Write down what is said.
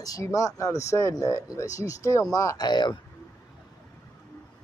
She might not have said nothing, but she still might have.